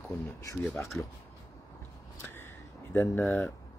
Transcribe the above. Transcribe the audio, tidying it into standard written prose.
يكون شوية بعقله. إذا.